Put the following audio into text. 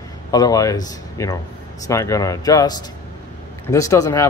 Otherwise, you know, it's not gonna adjust. This doesn't have